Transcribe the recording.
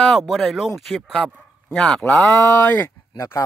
วบ่ได้ลงคลิปครับ ยากหลายนะครับ